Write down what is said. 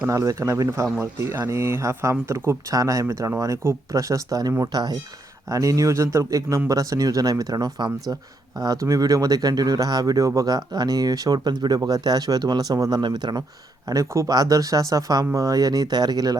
आपण आलो एका नवीन फार्मवरती आणि हा फार्म तर खूप छान आहे मित्रांनो आणि खूप प्रशस्त आणि मोठा आहे आणि नियोजन तर एक नंबर असं नियोजन आहे मित्रांनो फार्मचं. तुम्ही व्हिडिओमध्ये कंटिन्यू राहा, व्हिडिओ बघा आणि शेवटपर्यंत व्हिडिओ बघा, त्याशिवाय तुम्हाला समजणार नाही मित्रांनो. आणि खूप आदर्श असा फार्म यांनी तयार केलेला.